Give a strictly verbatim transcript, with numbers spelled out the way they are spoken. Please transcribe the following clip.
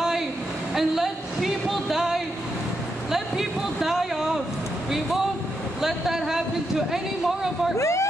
And let people die. Let people die off. We won't let that happen to any more of our.